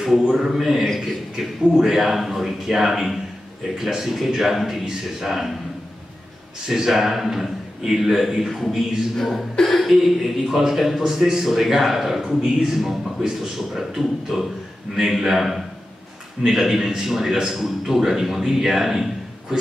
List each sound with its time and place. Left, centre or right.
0.0 s a man's voice: centre
2.0 s a man's voice: centre
6.7 s a man's voice: centre
9.2 s a man's voice: centre
11.0 s a man's voice: centre
11.4 s a man's voice: centre
12.3 s a man's voice: centre